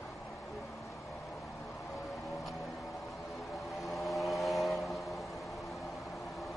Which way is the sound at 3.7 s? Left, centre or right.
Centre.